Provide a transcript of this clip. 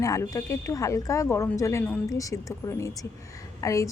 আলুটাকে একটু হালকা গরম জলে নুন দিয়ে সিদ্ধ করে নিয়েছি। আর এই।